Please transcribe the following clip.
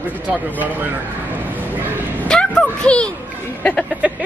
We can talk about it later. Taco King!